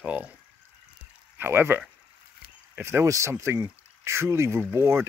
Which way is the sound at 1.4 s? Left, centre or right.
Right.